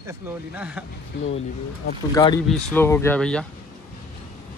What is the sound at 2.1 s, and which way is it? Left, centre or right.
A man's voice, centre.